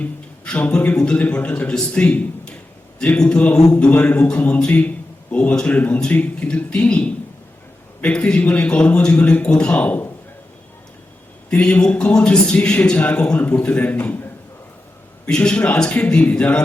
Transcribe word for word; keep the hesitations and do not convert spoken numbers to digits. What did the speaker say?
সম্পর্কে বুদ্ধদেব ভট্টাচার্যের স্ত্রী, যে বুদ্ধবাবু দুবারের মুখ্যমন্ত্রী, বহু বছরের মন্ত্রী, কিন্তু তিনি ব্যক্তি জীবনে, কর্মজীবনে কোথাও তিনি যে মুখ্যমন্ত্রীর স্ত্রী সে ছায়া কখনো পড়তে দেননি। বিশেষ করে আজকের দিনে যারা।